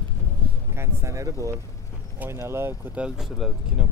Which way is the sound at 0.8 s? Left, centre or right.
Right.